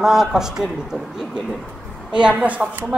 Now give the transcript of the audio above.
কষ্টের ভিতর দিয়ে গেলেন। এই আমরা সবসময়।